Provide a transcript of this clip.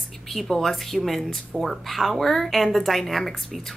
People, as humans, for power and the dynamics between.